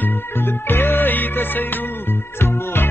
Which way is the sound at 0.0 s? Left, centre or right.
Left.